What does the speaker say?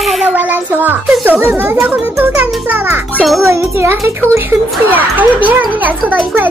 还在玩篮球，这左卫门在后面偷看就算了，小鳄鱼竟然还充生气，还是别让你俩凑到一块。